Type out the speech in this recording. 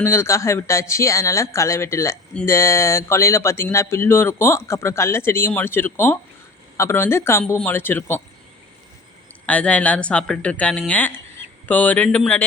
இவனுங்களுக்காக விட்டாச்சு. அதனால் களை வெட்டலை. இந்த கொல்லையில் பார்த்திங்கன்னா புல்லும் இருக்கும், அப்புறம் கடல செடியும் முளைச்சிருக்கும், அப்புறம் வந்து கம்பும் முளைச்சிருக்கும். அதுதான் எல்லோரும் சாப்பிட்டுட்டு இருக்கானுங்க. இப்போ 2 முன்னாடியே.